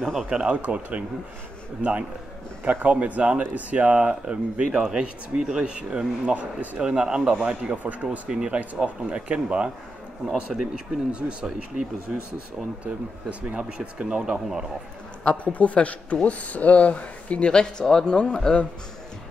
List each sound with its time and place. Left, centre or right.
0.0 s speech: centre
0.3 s speech: centre
0.6 s speech: right
6.8 s speech: centre
7.7 s speech: right
8.3 s speech: centre
11.1 s speech: right
12.5 s speech: right
15.5 s speech: left